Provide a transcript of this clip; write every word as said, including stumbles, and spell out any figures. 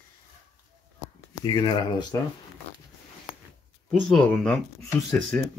İyi günler arkadaşlar. Buzdolabından su sesi.